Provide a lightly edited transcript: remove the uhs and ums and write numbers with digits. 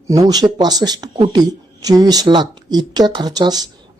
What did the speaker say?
965 कोटी 24 लाख इतक्या खर्चास.